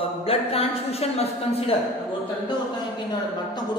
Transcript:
Blood transfusion must consider. ஒருத்தர் இருந்து ஒருத்தருக்கு இன்னொரு ரத்தம்.